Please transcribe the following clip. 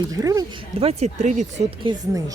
Гривень, 23% знижки.